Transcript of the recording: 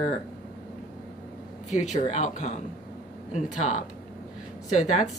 Future outcome in the top. So that's